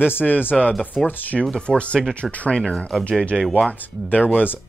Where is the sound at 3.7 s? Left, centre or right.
Left.